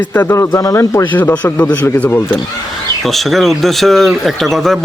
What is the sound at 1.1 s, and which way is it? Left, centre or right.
Speech, left.